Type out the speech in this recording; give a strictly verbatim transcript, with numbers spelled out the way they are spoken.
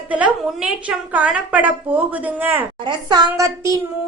முன்னேற்றம் காணப்பட போகுதுங்க. அரசாங்கத்தின்.